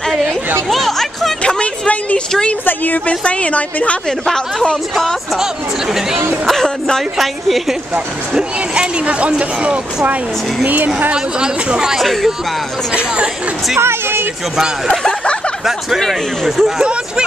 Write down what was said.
Ellie? What? I can't. Can we explain these dreams that you've been saying I've been having about Tom Parker? Tom to look at these. No, thank you. Me and Ellie was on the floor crying. Me and her was on the floor crying. Bad. Hi. You're bad. That Twitter ending was bad.